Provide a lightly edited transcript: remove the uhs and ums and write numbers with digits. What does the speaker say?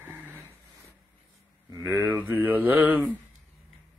Meu violão.